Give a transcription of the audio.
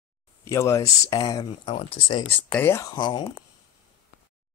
Yo guys, I want to say stay at home.